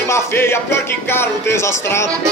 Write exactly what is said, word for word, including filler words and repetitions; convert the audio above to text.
Feia, pior que carro desastrado.